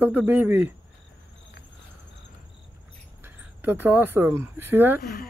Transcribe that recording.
Look at the baby. That's awesome. You see that?